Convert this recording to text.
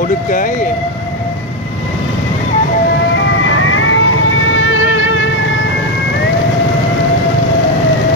Đức Kế.